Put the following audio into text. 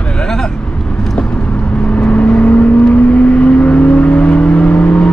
Yeah.